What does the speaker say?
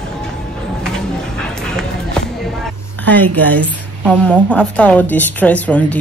Hi guys, after all the stress from the